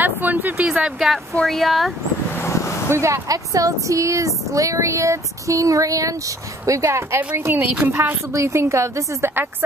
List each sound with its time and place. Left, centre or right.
0.0 s a sound: right
0.7 s speech: centre
2.3 s vehicle: left
2.9 s speech: right
8.3 s speech: right